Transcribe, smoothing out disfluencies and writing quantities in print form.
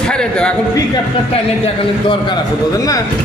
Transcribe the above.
ছেড়ে দেওয়া। এখন পিক আপটা টাইনে দেখানোর দরকার আছে, বোঝেন না?